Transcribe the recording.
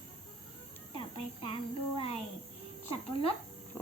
ต่อไปตามด้วย สับปะรด